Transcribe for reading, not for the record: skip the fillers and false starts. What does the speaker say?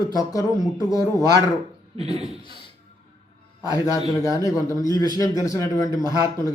తొక్కరు, ముట్టుకోరు, వాడరు. ఆహిదాతులు కానీ కొంతమంది ఈ విషయం తెలిసినటువంటి మహాత్ములు.